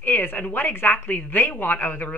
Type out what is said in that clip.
is and what exactly they want out of their